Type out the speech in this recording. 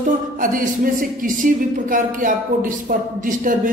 दोस्तों यदि इसमें से किसी भी प्रकार की आपको डिस्टर्बेंस।